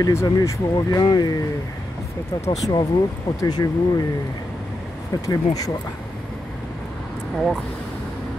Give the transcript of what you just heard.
Les amis, je vous reviens et faites attention à vous, protégez-vous et faites les bons choix. Au revoir.